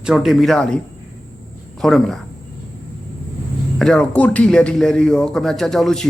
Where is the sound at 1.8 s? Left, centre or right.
Centre.